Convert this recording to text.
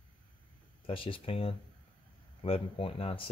Touch this pin, 11.96.